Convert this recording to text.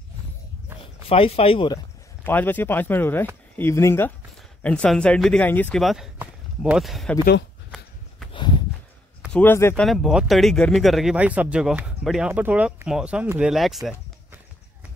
5:05 हो रहा है, 5:05 हो रहा है इवनिंग का। एंड सनसेट भी दिखाएंगे इसके बाद। बहुत अभी तो सूरज देवता ने बहुत तगड़ी गर्मी कर रखी है भाई सब जगह, बट यहाँ पर थोड़ा मौसम रिलैक्स है।